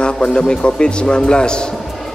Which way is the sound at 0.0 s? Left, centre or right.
Left.